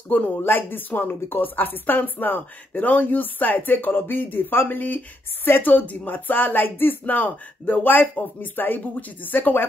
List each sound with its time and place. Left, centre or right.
0.4 s speech: left